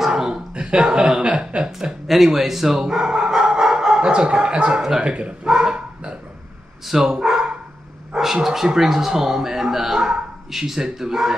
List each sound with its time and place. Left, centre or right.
0.0 s a sound: centre
1.3 s speech: right
2.0 s speech: centre
3.0 s dog: centre
5.0 s speech: right
5.5 s speech: centre